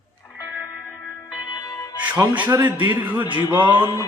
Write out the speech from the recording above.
সংসারে দীর্ঘ জীবন।